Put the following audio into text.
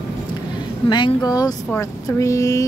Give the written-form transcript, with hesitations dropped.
Mangoes for 3.